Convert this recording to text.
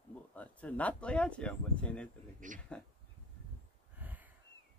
뭐, 저 놔둬야죠. 뭐, 쟤네들은 그냥.